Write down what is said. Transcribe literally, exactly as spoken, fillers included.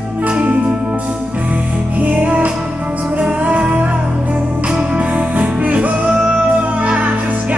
Me. Here's what I do. Oh, I just got.